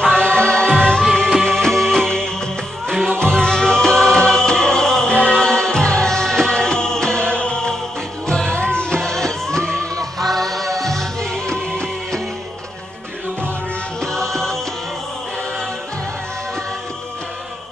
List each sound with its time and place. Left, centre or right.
0.0 s music: centre
14.1 s music: centre